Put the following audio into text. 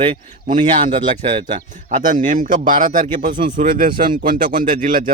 आहे, म्हणून ह्या अंदाज लक्षात यायचा. आता नेमकं 12 तारखेपासून सूर्यदर्शन कोणत्या कोणत्या जिल्ह्यात?